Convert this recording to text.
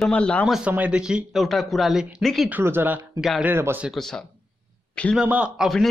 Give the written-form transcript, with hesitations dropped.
लामो समयदेखि एउटा कुराले निकै ठुलो जरा गाडेर बसेको छ। फिल्ममा अभिनय।